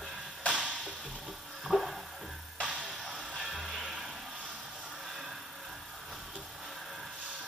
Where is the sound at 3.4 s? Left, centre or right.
Centre.